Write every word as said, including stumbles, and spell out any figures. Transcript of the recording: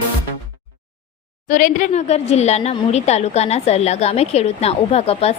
સુરેન્દ્રનગર જિલ્લાના મૂળી તાલુકાના સરલા ગામે ખેડૂતના ઊભા કપાસ.